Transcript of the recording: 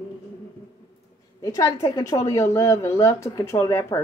They tried to take control of your love, and love took control of that person.